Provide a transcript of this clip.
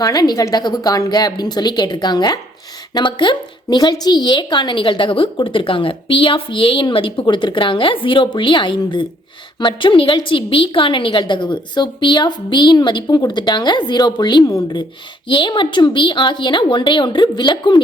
நிகழ்தகவு காண்க அப்படின்னு சொல்லி கேட்டிருக்காங்க. நமக்கு நிகழ்ச்சி ஏக்கான நிகழ்தகவு கொடுத்துருக்காங்க. பி ஆஃப் ஏயின் மதிப்பு கொடுத்துருக்குறாங்க 0.5. மற்றும் நிகழ்ச்சி பிக்கான நிகழ்தகவு, so P of பியின் மதிப்பும் கொடுத்துட்டாங்க 0.3. ஏ மற்றும் பி ஆகியன ஒன்றை ஒன்று விலக்கும்.